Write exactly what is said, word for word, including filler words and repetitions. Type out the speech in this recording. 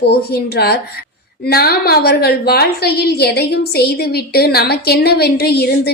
போகின்றார். நாம் அவர்கள் வாழ்க்கையில் எதையும் செய்துவிட்டு நமக்கென்னவென்று இருந்து.